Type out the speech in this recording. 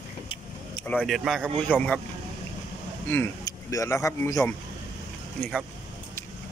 อร่อยเด็ดมากครับคุณผู้ชมครับ เดือดแล้วครับคุณผู้ชม นี่ครับ